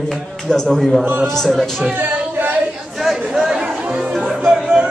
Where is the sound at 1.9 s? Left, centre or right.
Right.